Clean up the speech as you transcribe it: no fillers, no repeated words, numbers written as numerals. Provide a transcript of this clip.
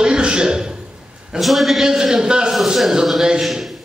Leadership. And so he begins to confess the sins of the nation.